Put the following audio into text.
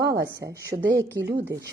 Що деякі люди.